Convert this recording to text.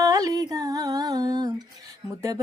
ముద్ద.